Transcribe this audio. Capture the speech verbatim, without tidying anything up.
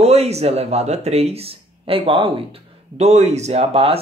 dois elevado a três é igual a oito. dois é a base.